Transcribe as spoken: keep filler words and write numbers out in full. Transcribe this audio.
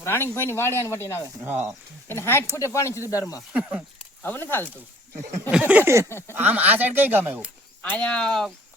રાણીભાઈ ની વાડી આને વટીને આવે. હા. એને સાઠ ફૂટે પાણી સીધું ડરમાં, હવે નથી હાલતું. આમ આ સાઈડ કઈ ગામ આવ્યું? અહીંયા.